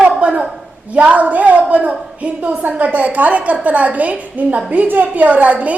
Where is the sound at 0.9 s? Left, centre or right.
Right.